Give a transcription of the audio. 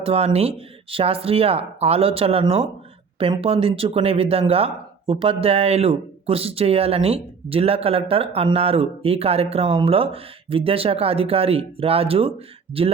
త్వాన్ని, శాస్త్రీయ ఆలోచనలను పెంపొందించుకునే విధంగా ఉపాధ్యాయులు కృషి చేయాలని జిల్లా కలెక్టర్ అన్నారు. ఈ కార్యక్రమంలో విద్యాశాఖ అధికారి రాజు, జిల్లా.